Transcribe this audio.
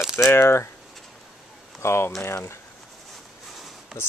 There. Oh man. This